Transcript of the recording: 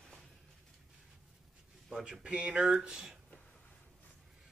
Bunch of peanuts.